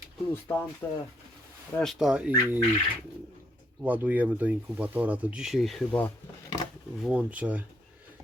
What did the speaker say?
Plus tamte, reszta i ładujemy do inkubatora. To dzisiaj chyba włączę.